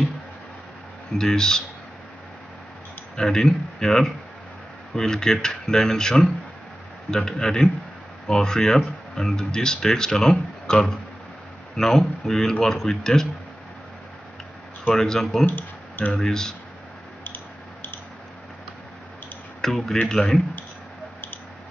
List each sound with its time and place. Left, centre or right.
1.1 s speech: centre
3.2 s speech: centre
15.0 s speech: centre
15.4 s a sound: left
16.1 s speech: centre
19.6 s speech: centre